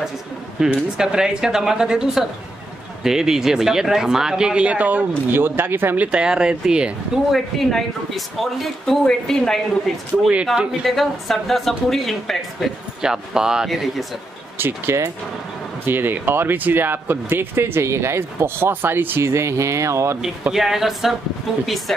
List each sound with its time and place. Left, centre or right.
0.6 s speech: centre; by 6.0 s right
6.1 s speech: centre
7.3 s speech: centre
10.3 s speech: centre
13.0 s speech: centre
14.6 s speech: right
19.2 s speech: right
20.5 s speech: centre